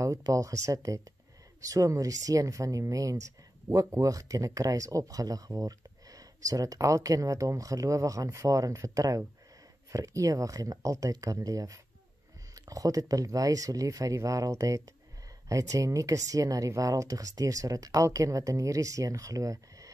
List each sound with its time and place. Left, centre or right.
0.3 s speech: right